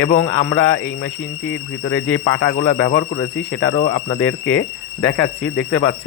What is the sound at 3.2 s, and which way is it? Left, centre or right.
Speech, left.